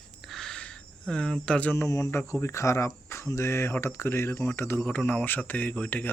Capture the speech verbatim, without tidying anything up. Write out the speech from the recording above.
তার জন্য মনটা খুবই খারাপ যে হঠাৎ করে এরকম একটা দুর্ঘটনা আমার সাথে ঘটে গেল।